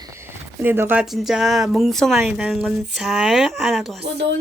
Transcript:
근데 너가 진짜 멍청아이라는 건 잘 알아두었어. 뭐 넌.